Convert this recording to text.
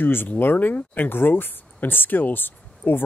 Choose learning and growth and skills over